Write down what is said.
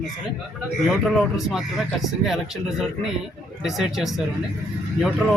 సరే, neutral voters మాత్రమే ఖచ్చితంగా ఎలక్షన్ రిజల్ట్ని డిసైడ్ చేస్తారు అండి. న్యూట్రల్.